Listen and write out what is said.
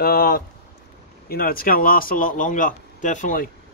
You know, it's going to last a lot longer, definitely.